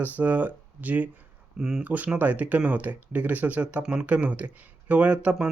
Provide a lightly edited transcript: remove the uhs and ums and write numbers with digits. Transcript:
जी उष्णता आहे ती कमी होते, डिग्री सेल्सिअस तापमान कमी होते. हिवाळ्यात तापमान.